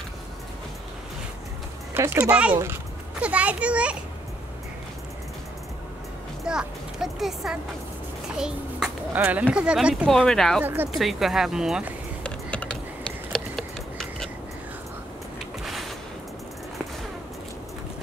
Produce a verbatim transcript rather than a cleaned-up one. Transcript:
Catch the bubble. I, could I do it? No, put this on the table. All right, let me let me pour it out so you can have more.